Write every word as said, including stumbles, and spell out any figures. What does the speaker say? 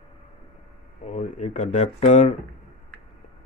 और एक अडेप्टर।